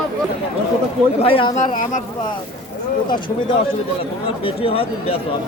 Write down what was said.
ভাই আমার আমার কোথা সুবিধা অসুবিধা না, তোমার বেশি হয় তুমি বেচো।